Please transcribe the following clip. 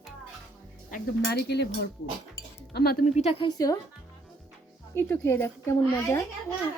একদম নারিকেলে ভরপুর। আম্মা, তুমি পিঠা খাইছো? একটু খেয়ে দেখো কেমন মজা।